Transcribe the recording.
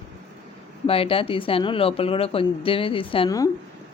బయట తీసాను, లోపల కూడా కొంచెమే తీసాను.